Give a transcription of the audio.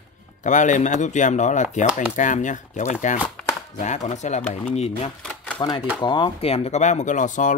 Các bác lên mã giúp cho em đó là kéo cành cam nhá, kéo cành cam. Giá của nó sẽ là 70.000 nhá. Con này thì có kèm cho các bác một cái lò xo.